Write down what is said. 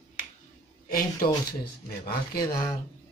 Entonces me va a quedar.